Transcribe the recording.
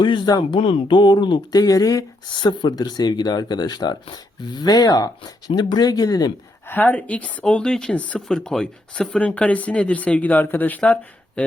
O yüzden bunun doğruluk değeri sıfırdır sevgili arkadaşlar. Veya şimdi buraya gelelim. Her x olduğu için 0 koy. 0'ın karesi nedir sevgili arkadaşlar?